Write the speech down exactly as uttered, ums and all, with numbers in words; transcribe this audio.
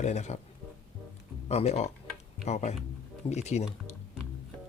เลยนะครับอ่าไม่ออกเอาไปมีอีกทีหนึ่ง